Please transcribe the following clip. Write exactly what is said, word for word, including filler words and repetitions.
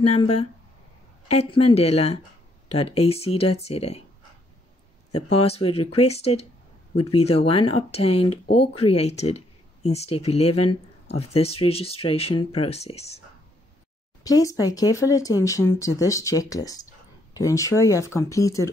Number at mandela dot a c dot z a. The password requested would be the one obtained or created in step eleven of this registration process. Please pay careful attention to this checklist to ensure you have completed